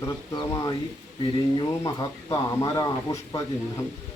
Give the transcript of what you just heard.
തൃത്വമായി പിരിഞ്ഞു മഹത്താമരാപുഷ്പചിഹ്നം.